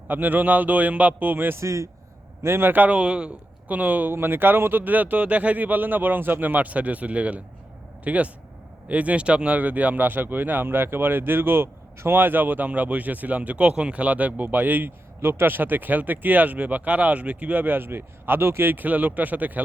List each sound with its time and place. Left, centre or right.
0.1 s speech: right